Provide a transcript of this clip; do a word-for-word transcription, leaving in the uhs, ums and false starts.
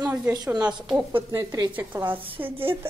Ну, здесь у нас опытный третий класс сидит.